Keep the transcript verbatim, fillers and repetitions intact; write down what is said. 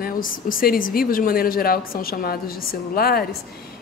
Né? Os, os seres vivos, de maneira geral, que são chamados de celulares,